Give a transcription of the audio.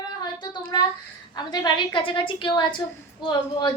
হয়তো তোমরা আমাদের বাড়ির কাছাকাছি কেউ আছো।